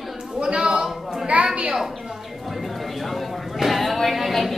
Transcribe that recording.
1, cambio.